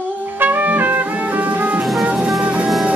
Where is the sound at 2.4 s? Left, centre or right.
Right.